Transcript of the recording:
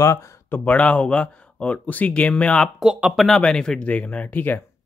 तो बड़ा होगा और उसी गेम में आपको अपना बेनिफिट देखना है, ठीक है।